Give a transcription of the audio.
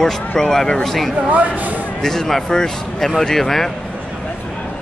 Worst pro I've ever seen. This is my first MLG event.